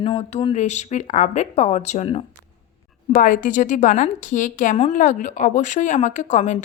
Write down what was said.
নতুন রেসিপির আপডেট পাওয়ার জন্য। বাড়িতে যদি বানান, খেয়ে কেমন লাগলো অবশ্যই আমাকে কমেন্ট।